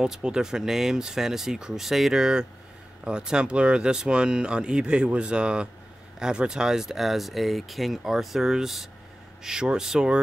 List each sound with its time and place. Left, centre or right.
0.0 s speech: centre